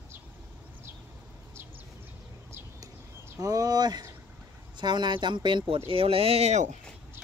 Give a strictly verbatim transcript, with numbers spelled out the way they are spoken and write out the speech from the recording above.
โอ้ย ชาวนาจำเป็นปวดเอวแล้ว